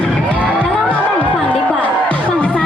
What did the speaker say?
แล้วเรามาแบ่งฝั่งดีกว่า ฝั่งซ้าย